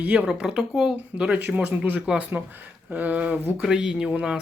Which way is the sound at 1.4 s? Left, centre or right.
Right.